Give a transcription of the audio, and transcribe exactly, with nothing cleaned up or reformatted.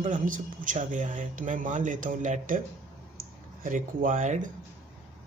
हमसे पूछा गया है, तो मैं मान लेता हूँ लेट रिक्वायर्ड।